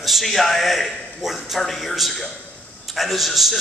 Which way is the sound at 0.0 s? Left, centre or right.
Centre.